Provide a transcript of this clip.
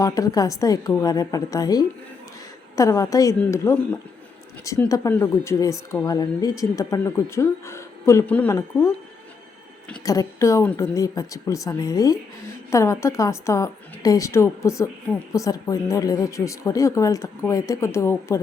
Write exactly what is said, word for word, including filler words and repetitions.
Water కాస్త ఎక్కువగానే పడతాయి. తర్వాత ఇందులో చింతపండు గుజ్జు వేసుకోవాలండి. చింతపండు గుజ్జు పులుపును మనకు కరెక్ట్గా ఉంటుంది ఈ పచ్చి పులుసు అనేది. తర్వాత కాస్త టేస్ట్ ఉప్పు ఉప్పు సరిపోయిందో లేదో చూసుకొని, ఒకవేళ తక్కువైతే కొద్దిగా ఉప్పు.